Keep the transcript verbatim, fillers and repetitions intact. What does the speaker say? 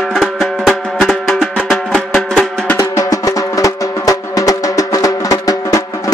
(no speech)